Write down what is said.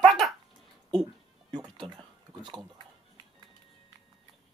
バカ。お、よく言ったね。よく掴んだね。